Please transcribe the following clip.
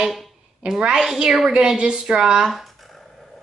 And right here we're going to just draw.